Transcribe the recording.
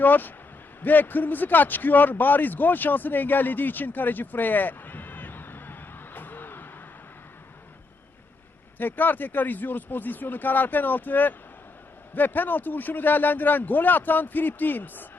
Ve kırmızı kart çıkıyor. Bariz gol şansını engellediği için kaleci Frey'e. Tekrar tekrar izliyoruz pozisyonu. Karar penaltı. Ve penaltı vuruşunu değerlendiren, golü atan Philip Deems.